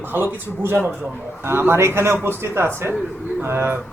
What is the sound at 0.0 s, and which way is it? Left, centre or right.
Speech, right.